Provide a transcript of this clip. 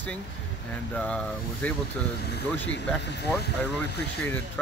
And was able to negotiate back and forth. I really appreciated.